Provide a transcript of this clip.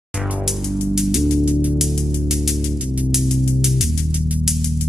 (no speech)